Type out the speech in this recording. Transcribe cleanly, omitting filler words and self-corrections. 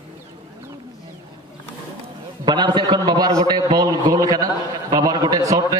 ᱵᱟᱱᱟᱨ ᱥᱮᱫ ᱠᱷᱚᱱ ᱵᱟᱵᱟᱨ ᱜᱚᱴᱮᱡ ᱵᱚᱞ ᱜᱳᱞ ᱠᱟᱱᱟ, ᱵᱟᱵᱟᱨ ᱜᱚᱴᱮᱡ ᱥᱚᱴ ᱨᱮ।